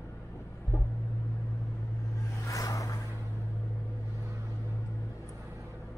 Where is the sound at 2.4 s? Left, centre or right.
Left.